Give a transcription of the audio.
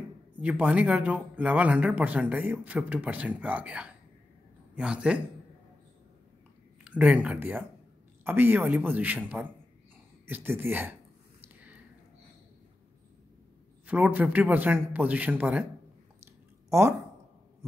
ये पानी का जो लेवल 100% है ये 50% पे आ गया है, यहाँ से ड्रेन कर दिया। अभी ये वाली पोजीशन पर स्थिति है, फ्लोट 50% पोजीशन पर है और।